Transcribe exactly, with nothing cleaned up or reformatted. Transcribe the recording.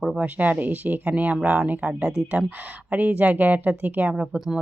বাসায় আর এসে এখানে আমরা অনেক আড্ডা দিতাম। আর এই জায়গাটা থেকে আমরা প্রথমত।